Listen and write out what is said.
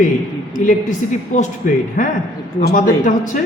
Electricity post paid. হ্যাঁ, আমাদেরটা হচ্ছে।